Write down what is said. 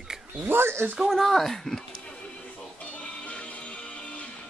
What is going on?